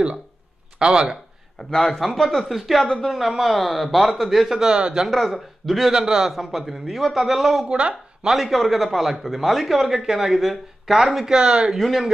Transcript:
ಇಲ್ಲ. ಆವಾಗ ಸಂಪತ್ತು ಸೃಷ್ಟಿಯಾದದ್ದು ನಮ್ಮ ಭಾರತ ದೇಶದ ಜನರ, ದುಡಿಯೋ ಜನರ ಸಂಪತ್ತಿನಿಂದ. ಇವತ್ತು ಅದೆಲ್ಲವೂ ಕೂಡ ಮಾಲೀಕ ವರ್ಗದ ಪಾಲಾಗ್ತದೆ. ಮಾಲೀಕ ವರ್ಗಕ್ಕೆ ಏನಾಗಿದೆ, ಕಾರ್ಮಿಕ ಯೂನಿಯನ್.